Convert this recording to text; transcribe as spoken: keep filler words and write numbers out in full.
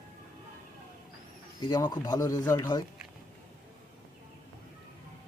এতে আমার খুব ভালো রেজাল্ট হয়।